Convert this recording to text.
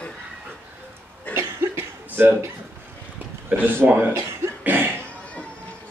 Said, I just want to.